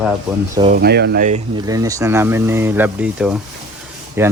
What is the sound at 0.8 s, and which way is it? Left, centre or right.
Speech, right.